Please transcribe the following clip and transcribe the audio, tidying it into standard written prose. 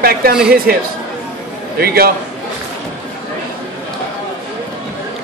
Back down to his hips. There you go.